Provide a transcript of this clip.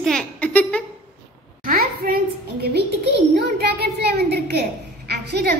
Hi friends, எங்க வீட்டுக்கு இன்னொரு டிராகன் ஃப்ளை வந்திருக்கு. ஆக்சுவலி.